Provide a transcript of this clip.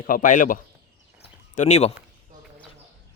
เขาไปแล้วบ่ ตัวนี้บ่?